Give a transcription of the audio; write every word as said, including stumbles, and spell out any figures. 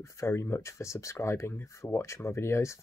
very much for subscribing, for watching my videos.